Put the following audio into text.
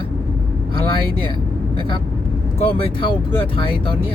อะไรเนี่ยนะครับ ก็ไม่เท่าเพื่อไทยตอนนี้